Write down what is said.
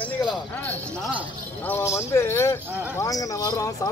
அவன் வந்து வாங்க நான் வர்றோம்.